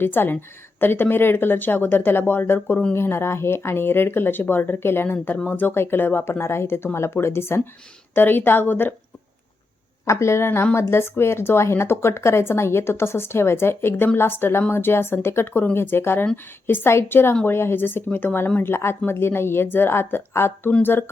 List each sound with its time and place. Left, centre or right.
0.0 s speech: left
10.1 s speech: left